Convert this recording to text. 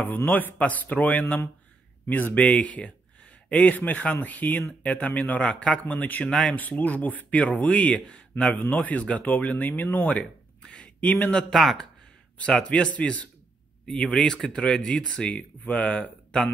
Вновь построенном мизбехе. Эйх механхин это минора. Как мы начинаем службу впервые на вновь изготовленной миноре. Именно так, в соответствии с еврейской традицией в